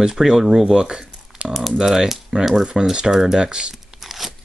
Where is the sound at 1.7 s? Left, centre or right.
Centre.